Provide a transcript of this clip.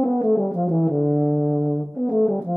(no speech)